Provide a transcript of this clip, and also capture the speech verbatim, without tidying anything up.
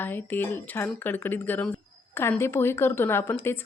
आहे. तेल छान कडकडीत गरम. कांदे पोहे करतो ना आपण, तेच.